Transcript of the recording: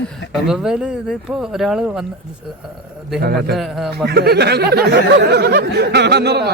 ബബബയില് ഇതിപ്പോ ഒരാള് വന്ന്, അദ്ദേഹം വന്ന്.